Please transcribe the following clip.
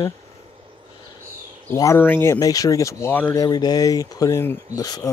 Watering it, make sure it gets watered every day. Put in the